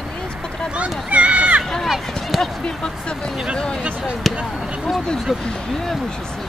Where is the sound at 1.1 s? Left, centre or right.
Right.